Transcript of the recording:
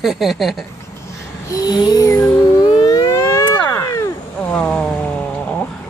Oh.